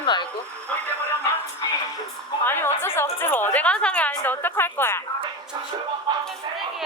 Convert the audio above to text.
말고. 아니, 어쩔 수 없지 뭐. 내 관상이 아닌데 어떡할 거야.